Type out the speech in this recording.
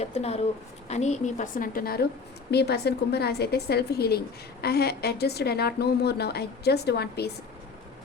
చెప్తున్నారు అని మీ పర్సన్ అంటున్నారు. మీ పర్సన్ కుంభరాశి అయితే self healing. I have adjusted a lot, no more now, I just want peace.